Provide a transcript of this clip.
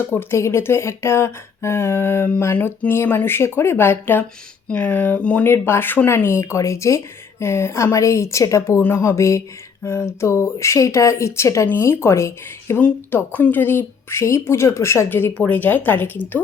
করতে গেলে তো একটা মানত নিয়ে মানুষে করে বা একটা মনের বাসনা নিয়ে করে যে আমার এই ইচ্ছেটা পূর্ণ হবে, তো সেইটা ইচ্ছেটা নিয়েই করে। এবং তখন যদি সেই পুজোর প্রসাদ যদি পড়ে যায় তাহলে কিন্তু।